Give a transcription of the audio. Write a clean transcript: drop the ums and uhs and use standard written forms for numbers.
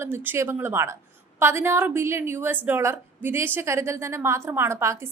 നിക്ഷേപങ്ങളുമാണ്. 16 billion US dollar വിദേശ കരുതൽ ധനം മാത്രമാണ്.